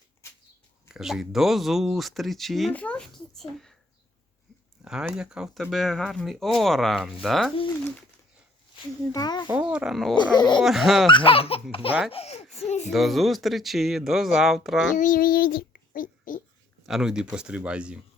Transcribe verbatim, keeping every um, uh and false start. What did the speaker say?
Кажи, до зустрічі. На зустрічі. А яка в тебе гарний оран, да? Да. Оран, оран, оран. Бач? До зустрічі, до завтра. Ой-ой-ой. Ой-ой. А ну йди пострибай з ним.